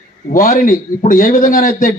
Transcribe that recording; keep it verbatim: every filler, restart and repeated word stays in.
వారిని ఇప్పుడు ఏ విధంగానైతే.